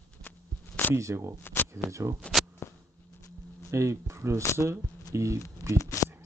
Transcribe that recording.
b제곱 이렇게 되죠. A 플러스 2b.